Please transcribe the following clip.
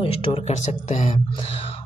Store कर सकते हैं।